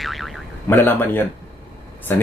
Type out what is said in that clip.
Malalaman yan sa